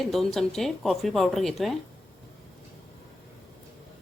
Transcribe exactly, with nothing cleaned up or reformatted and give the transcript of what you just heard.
दोन चमचे coffee powder घेतो आहे.